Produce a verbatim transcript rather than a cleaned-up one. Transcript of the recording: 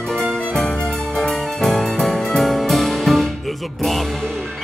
There's a bottle.